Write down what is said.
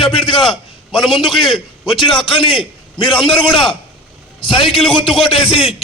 అభ్యర్థిగా మన ముందుకు వచ్చిన అక్కని మీరందరూ కూడా సైకిల్ గుర్తుకొట్టేసి.